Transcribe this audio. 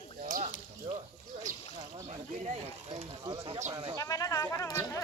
Cho mày nó đâu có ăn nữa.